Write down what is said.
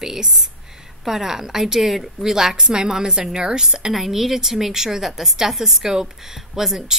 Space. But I did relax. My mom is a nurse, and I needed to make sure that the stethoscope wasn't